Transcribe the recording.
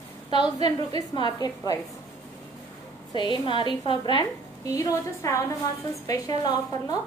1000 rupees market price. Same Arifa brand. ఈరోజు శ్రావణ మాసం special ఆఫర్లో.